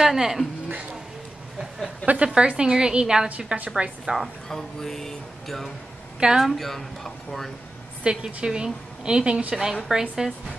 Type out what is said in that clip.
Doesn't it? Mm-hmm. What's the first thing you're going to eat now that you've got your braces off? Probably gum. Gum? Gum, popcorn. Sticky, chewy. Anything you shouldn't eat with braces?